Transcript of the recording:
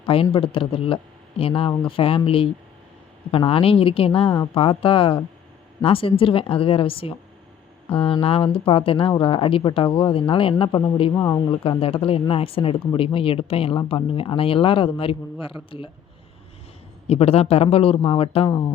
பயன்படுத்துறதில்ல. ஏன்னா அவங்க ஃபேமிலி. இப்போ நானே இருக்கேன்னா பார்த்தா நான் செஞ்சுருவேன், அது வேறு விஷயம். நான் வந்து பார்த்தேன்னா ஒரு அடிபட்டாவோ அது என்னால் என்ன பண்ண முடியுமோ அவங்களுக்கு அந்த இடத்துல என்ன ஆக்ஷன் எடுக்க முடியுமோ எடுப்பேன், எல்லாம் பண்ணுவேன். ஆனால் எல்லோரும் அது மாதிரி முன் வர்றதில்ல. இப்படி தான் பெரம்பலூர் மாவட்டம்.